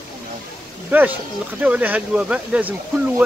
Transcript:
باش نقضيو على هذا الوباء لازم كل.